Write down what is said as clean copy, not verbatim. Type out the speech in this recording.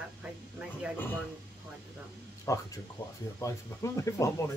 Maybe only one pint of that. I could drink quite a few of both of them if I'm honest.